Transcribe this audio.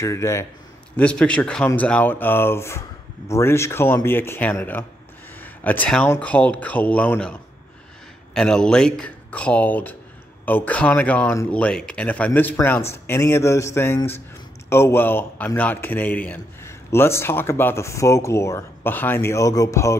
Today. This picture comes out of British Columbia, Canada, a town called Kelowna, and a lake called Okanagan Lake. And if I mispronounced any of those things, oh well, I'm not Canadian. Let's talk about the folklore behind the Ogopogo.